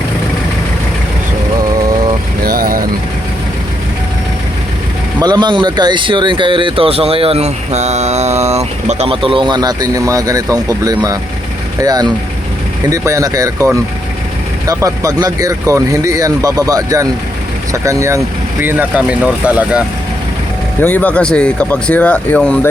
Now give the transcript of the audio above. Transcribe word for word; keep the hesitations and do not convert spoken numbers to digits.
So, yan. Malamang nagka-issue rin kayo rito. So ngayon, ah, baka matulungan natin yung mga ganitong problema. Ayan, hindi pa yan naka-aircon. Dapat pag nag-aircon, hindi yan bababa dyan sa kanyang pinaka-minor talaga. Yung iba kasi, kapag sira yung